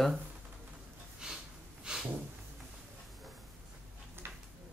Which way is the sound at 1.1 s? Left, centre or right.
Centre.